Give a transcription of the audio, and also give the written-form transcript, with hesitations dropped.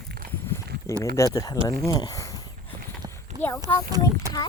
อีกนิดเดียวจะทันแล้วเนี่ย เดี๋ยวพ่อก็ไม่ทัน